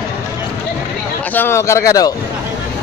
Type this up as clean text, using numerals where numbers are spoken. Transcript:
Asa mo karga daw?